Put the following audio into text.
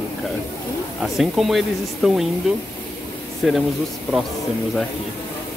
Assim como eles estão indo, seremos os próximos aqui.